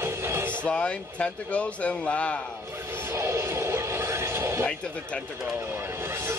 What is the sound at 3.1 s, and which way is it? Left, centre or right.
Music, right.